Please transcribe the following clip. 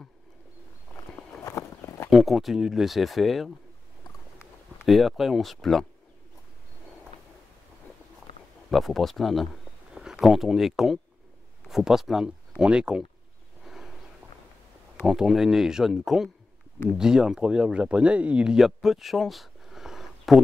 On continue de laisser faire, et après on se plaint. Bah, faut pas se plaindre, hein. Quand on est con, faut pas se plaindre, on est con. Quand on est né jeune con, dit un proverbe japonais, il y a peu de chances pour